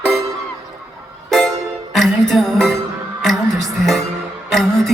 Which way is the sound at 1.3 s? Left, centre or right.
Centre.